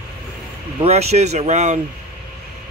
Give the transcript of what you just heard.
Brushes around.